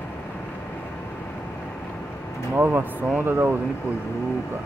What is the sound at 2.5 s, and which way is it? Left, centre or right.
Speech, right.